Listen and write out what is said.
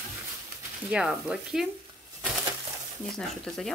Яблоки. Не знаю, что это за яблоки.